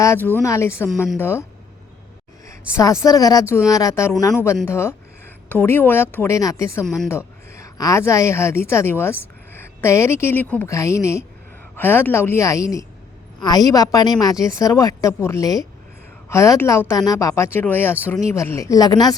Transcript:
जुळून आले संबंध. सासर घरात जुळणार आता ऋणानुबंध. थोडी ओळख थोडे नातेसंबंध. आज आहे हळदीचा दिवस. तयारी केली खूप घाईने. हळद लावली आईने. आई बापाने माझे सर्व हट्ट पुरले. हळद लावताना बापाचे डोळे अश्रूंनी भरले. लग्नास.